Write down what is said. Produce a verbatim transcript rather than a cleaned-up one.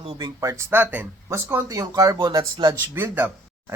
Moving parts natin. Mas konti yung carbon at sludge buildup.